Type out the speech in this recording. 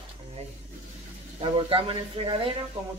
Ahí. La volcamos en el fregadero con mucho